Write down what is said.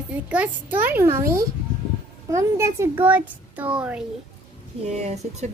It's a good story, Mommy. Mommy, that's a good story. Yes, it's a